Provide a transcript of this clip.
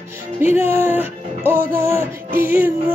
Minä ota.